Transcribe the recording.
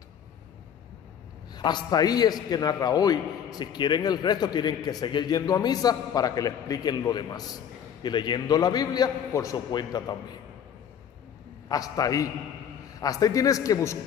Hasta ahí es que narra hoy. Si quieren el resto, tienen que seguir yendo a misa para que le expliquen lo demás. Y leyendo la Biblia por su cuenta también. Hasta ahí. Hasta ahí tienes que buscar.